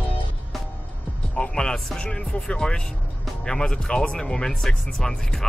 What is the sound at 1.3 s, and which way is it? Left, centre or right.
Music, centre.